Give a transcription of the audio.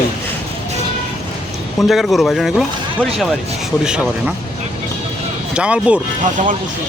কোন জায়গার গরু ভাইজান এগুলো? সরিষাবাড়ি। সরিষাবাড়ি না? জামালপুর? হ্যাঁ, জামালপুর।